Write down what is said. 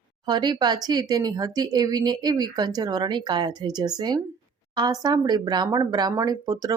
ફરી પાછી તેની હતી એવી ને એવી કંચનવર્ણી કાયા થઈ જશે. આ સાંભળી બ્રાહ્મણ, બ્રાહ્મણી, પુત્ર.